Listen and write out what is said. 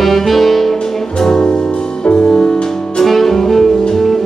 (no speech)